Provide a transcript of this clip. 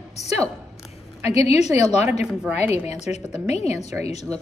So I get usually a lot of different variety of answers, but the main answer I usually look